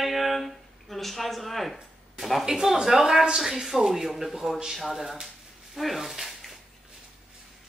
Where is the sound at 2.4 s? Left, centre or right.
Centre.